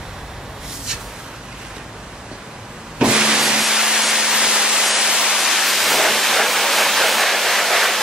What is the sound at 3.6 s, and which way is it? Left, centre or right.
Music, centre.